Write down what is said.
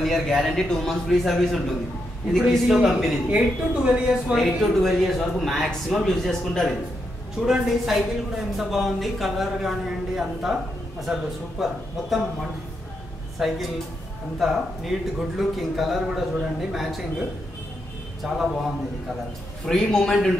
Year guarantee, 2 months free service ఉంటుంది. ఇది కిస్టో company. 8 to 12 years. 8 to 12 years వరకు maximum use చేసుకుంటారు ఇది. చూడండి, సైకిల్ కూడా ఎంత బాగుంది, కలర్ కానివ్వండి అంతా అసలు సూపర్. మొత్తం సైకిల్ అంతా neat, good looking. Colour కూడా చూడండి, మ్యాచింగ్ చాలా బాగుంది ఇది colour. Free moment ఉంటుంది.